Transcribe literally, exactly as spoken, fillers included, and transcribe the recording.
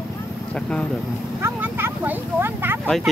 Chắc nó được rồi. Không, anh Tám quỷ của anh Tám. Lấy.